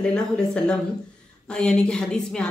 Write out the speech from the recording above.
सल्लल्लाहु अलैहि वसल्लम यानी कि हदीस में।